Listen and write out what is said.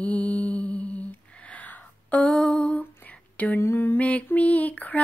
Oh, don't make me cry.